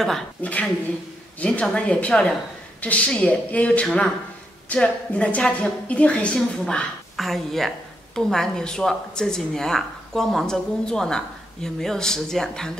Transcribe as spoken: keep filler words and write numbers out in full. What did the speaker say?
吧，你看你人长得也漂亮，这事业也有成了，这你的家庭一定很幸福吧？阿姨，不瞒你说，这几年啊，光忙着工作呢，也没有时间谈。